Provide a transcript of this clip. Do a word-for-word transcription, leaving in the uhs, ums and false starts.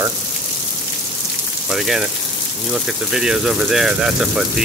But again, when you look at the videos over there, that's a foot deep.